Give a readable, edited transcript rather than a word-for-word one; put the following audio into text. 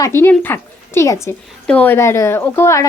কাটিনি, আমি থাক, ঠিক আছে। তো এবার ওকেও আর।